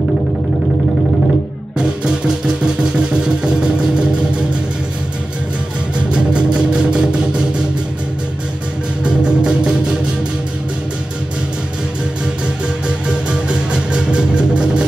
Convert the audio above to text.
(no speech)